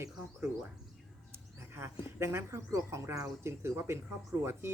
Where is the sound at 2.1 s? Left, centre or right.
Right.